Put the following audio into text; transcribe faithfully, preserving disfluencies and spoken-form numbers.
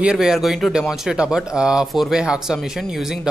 Here we are going to demonstrate about uh, four-way hacksaw machine using.